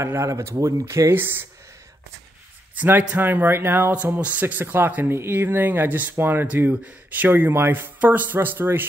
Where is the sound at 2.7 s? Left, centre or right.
Right.